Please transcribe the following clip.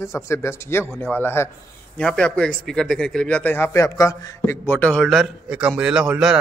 सबसे बेस्ट ये होने वाला है। यहाँ पे आपको एक स्पीकर देखने के लिए मिल जाता है। यहाँ पे आपका एक बॉटल होल्डर, एक अम्ब्रेला होल्डर।